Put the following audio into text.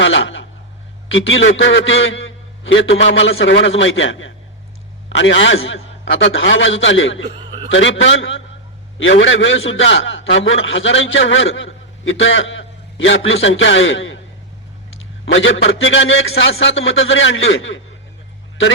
झाला. किती लोक होते हे तुम्हाला मला सर्वांनाच माहिती आहे. आणि आज आता 10 वाजत आले तरी पण एवढ्या वेळ सुद्धा थांबून हजारांच्या वर इथं ही आपली संख्या आहे. म्हणजे प्रत्येकाने एक 7-7 मतं जरी आणली तरी.